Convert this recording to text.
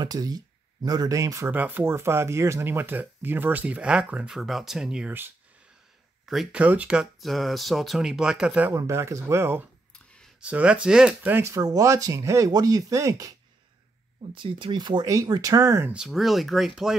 Went to Notre Dame for about 4 or 5 years, and then he went to University of Akron for about 10 years. Great coach. Got saw Tony Black, got that one back as well. So that's it. Thanks for watching. Hey, what do you think? 1, 2, 3, 4, 8 returns. Really great player.